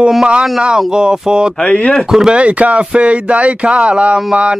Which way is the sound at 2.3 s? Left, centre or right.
Right.